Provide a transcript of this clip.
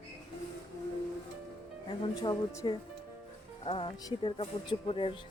এখন সব হচ্ছে শীতের কাপড় চোপড়ের।